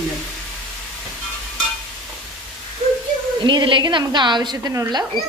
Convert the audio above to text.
ഇനി ഇതിലേക്ക് നമുക്ക് ആവശ്യത്തിനുള്ള